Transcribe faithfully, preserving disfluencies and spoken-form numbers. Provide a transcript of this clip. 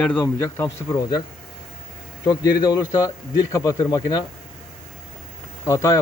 İleride olmayacak. Tam sıfır olacak. Çok geride olursa dil kapatır makine. Hata.